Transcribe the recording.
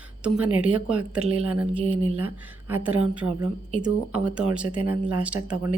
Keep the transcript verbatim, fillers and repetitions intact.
ತುಂಬ ನಡೆಯೋಕ್ಕೂ ಆಗ್ತಿರ್ಲಿಲ್ಲ ನನಗೆ, ಏನಿಲ್ಲ, ಆ ಥರ ಒಂದು ಪ್ರಾಬ್ಲಮ್ ಇದು. ಅವತ್ತು ಅವಳ ಜೊತೆ ನಾನು ಲಾಸ್ಟಾಗಿ ತೊಗೊಂಡಿದ್ದು.